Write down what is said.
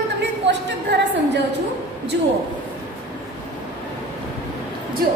તમને કોષ્ટક દ્વારા સમજાવું છું. જુઓ, જો.